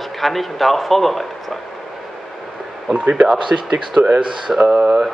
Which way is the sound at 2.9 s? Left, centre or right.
Right.